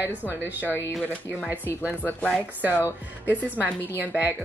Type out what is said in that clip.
I just wanted to show you what a few of my tea blends look like. So this is my medium bag.